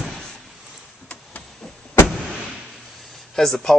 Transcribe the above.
Has the power